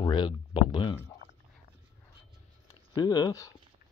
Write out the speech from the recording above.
Red balloon. This.